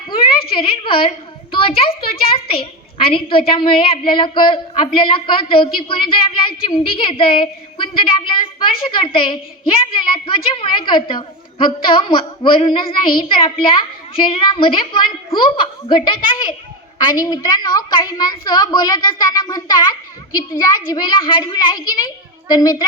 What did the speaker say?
पूर्ण शरीरभर त्वचाच त्वचा असते आणि त्वचामुळे आपल्याला कळतं की कोणीतरी आपल्याला चिमटी घेतंय, कोणीतरी आपल्याला स्पर्श करतंय, हे आपल्याला त्वचेमुळे कळतं. फक्त वरूनच नाही तर आपल्या शरीरामध्ये पण खूप घटक आहेत. आणि मित्रांनो, काही माणसं बोलत असताना म्हणतात की तुझ्या जिभेला हाडबीड आहे की नाही? तर मित्रांनो.